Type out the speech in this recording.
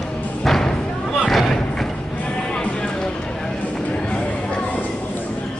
Come on, guys.